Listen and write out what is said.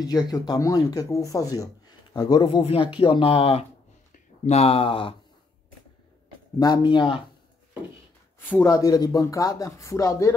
Medir aqui o tamanho, o que é que eu vou fazer, ó? Agora eu vou vir aqui, ó, na minha furadeira de bancada. Furadeira.